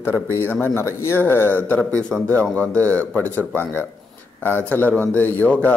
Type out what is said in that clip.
Therapy, இந்த மாதிரி நிறைய தெரப்பிஸ் வந்து அவங்க வந்து படிச்சிருப்பாங்க. சிலர் வந்து யோகா.